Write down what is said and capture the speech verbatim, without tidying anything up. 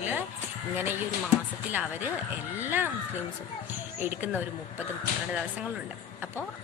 ഇങ്ങനെ ഈ ഒരു മാസത്തിൽ അവർ എല്ലാ മുസ്ലിംസും എടുക്കുന്ന ഒരു മുപ്പത് മുപ്പത്തിരണ്ട് ദിവസങ്ങളുണ്ട്. അപ്പോൾ.